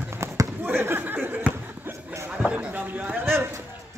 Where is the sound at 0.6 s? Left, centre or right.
Right.